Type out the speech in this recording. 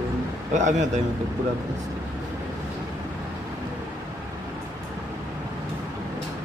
आम्ही आता तो पुरा.